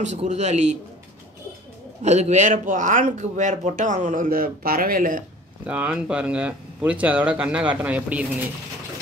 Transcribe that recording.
குருதாளி. அதுக்கு வேற ஆணுக்கு வேற பொட்டை வாங்கணும் அந்த பறவையில். இந்த ஆண் பாருங்க, பிடிச்சி அதோட கண்ணை காட்டுறோம் எப்படி இருக்குன்னு.